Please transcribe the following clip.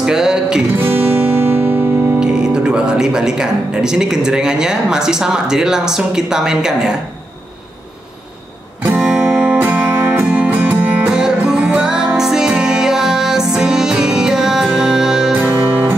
Ke G. Oke, itu dua kali balikan. Dan di sini genjrengannya masih sama, jadi langsung kita mainkan ya. Terbuang sia-sia.